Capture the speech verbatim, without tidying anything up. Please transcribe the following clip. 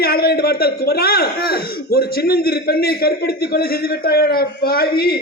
ஆழ்வாய் என்று பார்த்தால் குமரா, ஒரு சின்னஞ்சிறு பெண்ணை கற்பழித்து கொலை செய்து விட்டாயடா பாவி.